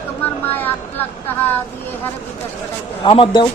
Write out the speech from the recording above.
তোমার মা 8 লাখ টাকা দিয়ে হারে বিদেশ পাঠাইতে। আমার দাও।